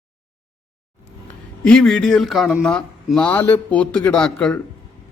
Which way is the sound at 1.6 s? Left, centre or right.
Centre.